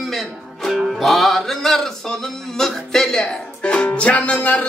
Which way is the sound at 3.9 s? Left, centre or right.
Left.